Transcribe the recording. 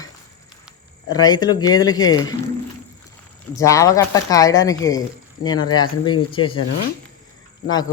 రైతులు గేదెలకి జావగట్ట కాయడానికి నేను రేషన్ బియ్యం ఇచ్చేసాను. నాకు.